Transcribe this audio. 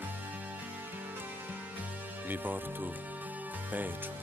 Mi portu Petru.